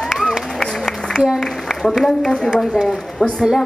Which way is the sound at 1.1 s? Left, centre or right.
Centre.